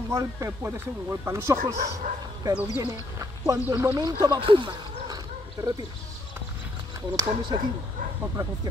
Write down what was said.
Golpe puede ser un golpe a los ojos, pero viene cuando el momento va, pumba, te retiras. O lo pones aquí por precaución.